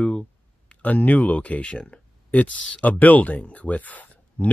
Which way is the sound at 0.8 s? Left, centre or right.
Left.